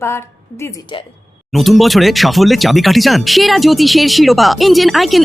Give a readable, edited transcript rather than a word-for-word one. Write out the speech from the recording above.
Digital. নতুন বছরে সাফল্যের চাবিকাঠি চান? সেরা জ্যোতিষের শিরোপা ইন্ডিয়ান আইকন।